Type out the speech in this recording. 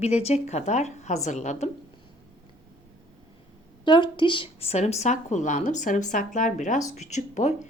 Bilecek kadar hazırladım. 4 diş sarımsak kullandım. Sarımsaklar biraz küçük boy.